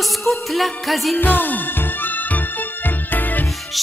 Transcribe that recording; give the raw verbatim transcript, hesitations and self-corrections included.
Cunoscut la casino.